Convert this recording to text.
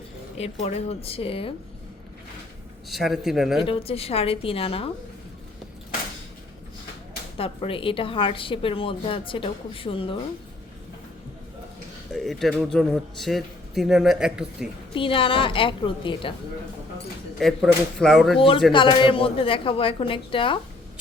এরপরে হচ্ছে 3.5 আনা। এটা হচ্ছে 3.5 আনা। তারপরে এটা হার্ট শেপের মধ্যে আছে, এটাও খুব সুন্দর। এটার ওজন হচ্ছে 3 আনা 1 রত্তি। 3 আনা 1 রতি এটা। এরপর আমি ফ্লাওয়ারের ডিজাইন গোল্ড কালারের মধ্যে দেখাবো এখন একটা।